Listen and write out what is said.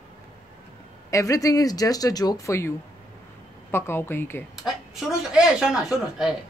Everything is just a joke for you. पकाओ कहीं के। ए, सुनो, ए, सोना, सुनो, ए।